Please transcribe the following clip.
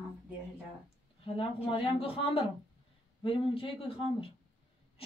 دیگه. خیلی هم خب مریم گو خواهم برم. ولی ممکنه گوی خواهم برم.